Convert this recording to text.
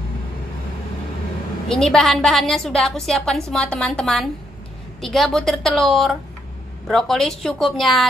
Ini bahan-bahannya sudah aku siapkan semua teman-teman. 3 butir telur, brokoli secukupnya,